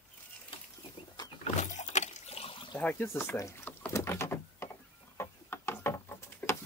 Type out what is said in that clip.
The heck is this thing?